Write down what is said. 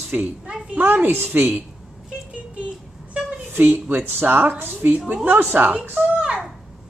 Feet. Mommy's feet. Feet, feet, feet. So many Feet with socks, feet with no socks. 4.